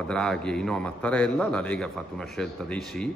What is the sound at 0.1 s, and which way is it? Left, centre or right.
Speech, centre.